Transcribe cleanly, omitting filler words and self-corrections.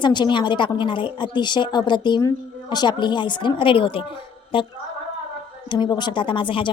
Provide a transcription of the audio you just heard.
चमचे मी ह्यामध्ये टाकून घेणार आहे. अतिशय अप्रतिम अशी आपली ही ice cream ready होते. तर तुम्ही बघू शकता, आता माझं ह्या ज्या.